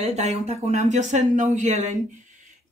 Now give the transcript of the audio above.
Dają taką nam wiosenną zieleń.